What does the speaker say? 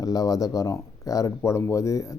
நல்லா வதக்கிறோம். கேரட் போடும்போது.